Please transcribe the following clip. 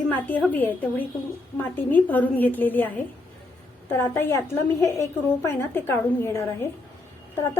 माती हवी आहे तेवढी माती मी भरून घेतलेली आहे. तर आता यातलं मी हे एक रोप आहे ना ते काढून घेणार आहे. तर आता.